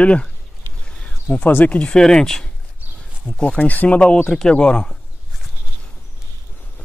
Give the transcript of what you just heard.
Vamos fazer aqui diferente. Vamos colocar em cima da outra aqui agora, ó.